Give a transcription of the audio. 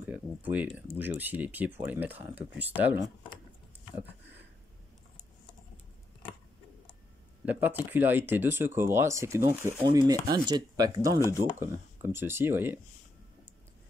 Vous pouvez bouger aussi les pieds pour les mettre un peu plus stables, hein. Hop. La particularité de ce Cobra, c'est que donc on lui met un jetpack dans le dos, comme ceci, vous voyez.